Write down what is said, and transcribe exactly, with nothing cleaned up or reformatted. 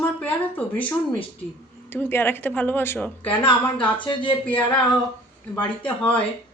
আমার পেয়ারা তো ভীষণ মিষ্টি। তুমি পেয়ারা খেতে ভালোবাসো? কেন, আমার গাছে যে পেয়ারা বাড়িতে হয়।